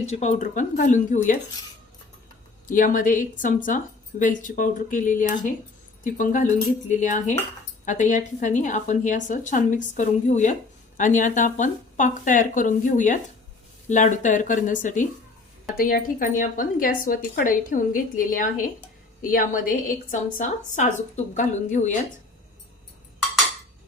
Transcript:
वेलची पावडर पण घालून घेऊयात. यामध्ये 1 चमचा वेलची पावडर केलेली आहे, ती पण घालून घेतलेली आहे. आता या ठिकाणी आपण हे असं छान मिक्स करून घेऊयात आणि आता आपण पाक तयार करून घेऊयात लाडू तयार करण्यासाठी. आता या ठिकाणी आपण गॅसवरती कढई ठेवून घेतलेली आहे. यामध्ये 1 चमचा साजूक तूप घालून घेऊयात.